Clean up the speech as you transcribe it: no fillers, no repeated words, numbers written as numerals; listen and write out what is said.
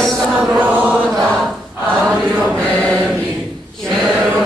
Στα πρώτα αλλοιωμένοι.